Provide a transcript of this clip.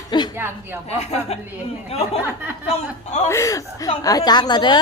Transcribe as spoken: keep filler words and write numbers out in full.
อย่างเดียวบ่ family ต้องอ๋อต้อง เอาจักละเด้อ.